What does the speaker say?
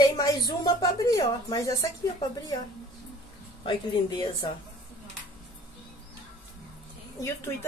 Tem mais uma pra abrir, ó. Mais essa aqui, ó, pra abrir, ó. Olha que lindeza, ó. E o Tui.